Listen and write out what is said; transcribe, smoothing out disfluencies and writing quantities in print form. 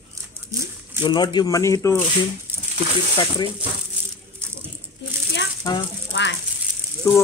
You will not give money to him to keep factory? Yeah. Why? To